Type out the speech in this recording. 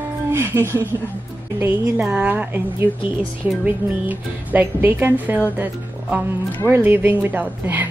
Layla and Yuki is here with me. Like, they can feel that we're living without them.